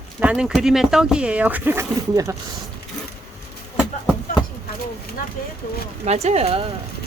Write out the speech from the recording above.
나는 그림의 떡이에요. 그랬거든요. Unboxing 바로 눈앞에 해도. 맞아요.